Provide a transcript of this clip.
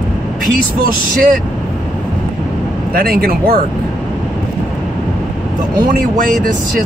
Peaceful shit, that ain't gonna work. The only way this shit